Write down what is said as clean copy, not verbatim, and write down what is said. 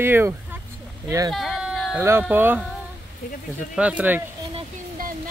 You? Yeah. Hello po. Is it Patrick? In Hacienda.